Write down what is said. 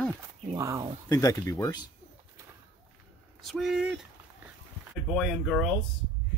Wow. I think that could be worse. Sweet. Boy and girls.